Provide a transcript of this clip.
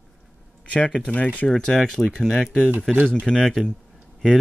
Check it to make sure it's actually connected. If it isn't connected, hit